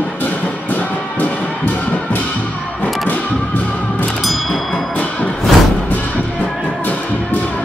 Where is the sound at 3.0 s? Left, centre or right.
Left.